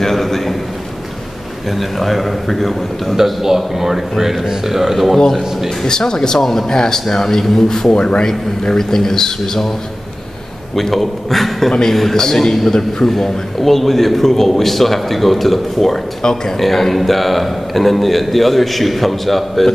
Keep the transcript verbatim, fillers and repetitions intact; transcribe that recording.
Head of the, and then I I forget what Doug. Doug Block and Marty Freitas are the ones Well, that speak. it sounds like it's all in the past now. I mean, you can move forward, right? And everything is resolved. We hope. I mean, with the I mean, city, with approval and, Well, with the approval, we still have to go to the port. Okay. And, uh, and then the, the other issue comes up is.